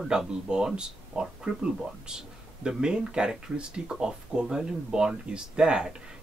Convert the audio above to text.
Double bonds or triple bonds. The main characteristic of covalent bond is that